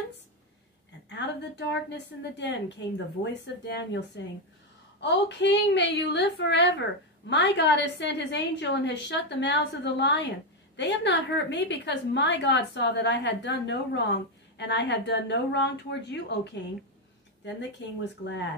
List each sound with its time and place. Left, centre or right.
1.0 s a woman's voice: left
5.0 s a woman's voice: left
17.8 s a woman's voice: left